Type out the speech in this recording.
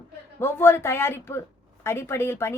ஒவ்வொரு தயாரிப்பு அடிப்படையில் பணி.